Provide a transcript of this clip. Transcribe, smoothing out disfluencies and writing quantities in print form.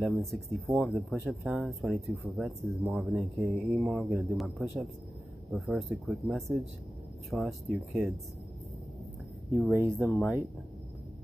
1164 of the Push-Up Challenge, 22 for Vets. This is Marvin, aka eMarv. I'm going to do my push-ups. But first, a quick message. Trust your kids. You raise them right.